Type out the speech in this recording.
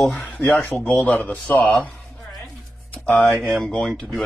The actual gold out of the saw. All right. I am going to do a